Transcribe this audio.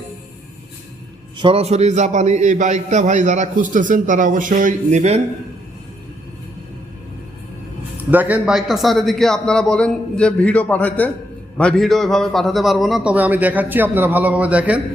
সরাসরি জাপানি এই বাইকটা ভাই যারা খুঁজতেছেন তারা অবশ্যই নেবেন। দেখেন বাইকটা চারিদিকে, আপনারা বলেন যে ভিডিও পাঠাইতে, ভাই ভিডিও এভাবে পাঠাতে পারবো না, তবে আমি দেখাচ্ছি, আপনারা ভালোভাবে দেখেন।